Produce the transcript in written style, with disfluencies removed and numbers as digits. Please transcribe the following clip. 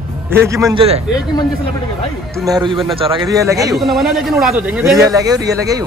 एक ही मंजे है, एक ही मंजे से लपेटेंगे भाई। तू नेहरू जी बनना चाह रहा है? रियल है तो ना बना, लेकिन उड़ा तो देंगे। रियल है, रियल है।